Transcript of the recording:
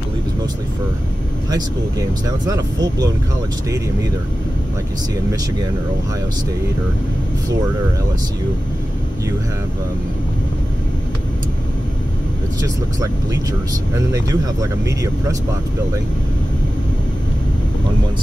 Believe is mostly for high school games. Now, it's not a full-blown college stadium either, like you see in Michigan or Ohio State or Florida or LSU. You have, it just looks like bleachers. And then they do have like a media press box building on one